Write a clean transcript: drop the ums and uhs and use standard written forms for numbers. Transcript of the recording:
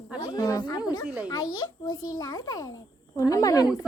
అప్పుడు అవి ఉసిలాగా తయారవుతాయి. ఓన్లీ మన ఇంట్లో.